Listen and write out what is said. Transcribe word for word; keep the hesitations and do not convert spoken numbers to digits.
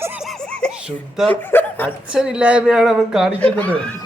ശുദ്ധ അച്ഛനില്ലായ്മയാണ് അവൻ കാണിക്കുന്നത്.